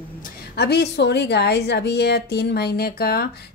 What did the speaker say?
अभी sorry guys, अभी ये 3 महीने का।